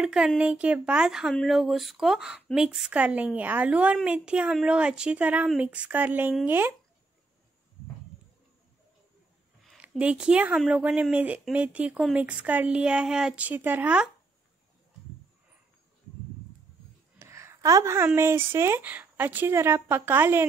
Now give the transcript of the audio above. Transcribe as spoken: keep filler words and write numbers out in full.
करने के बाद हम लोग उसको मिक्स कर लेंगे। आलू और मेथी हम लोग अच्छी तरह मिक्स कर लेंगे। देखिए हम लोगों ने मेथी को मिक्स कर लिया है अच्छी तरह। अब हमें इसे अच्छी तरह पका लेना।